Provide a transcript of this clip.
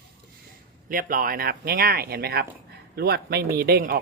เรียบร้อยนะครับ ง่ายๆ เห็นไหมครับ ลวดไม่มีเด้งออก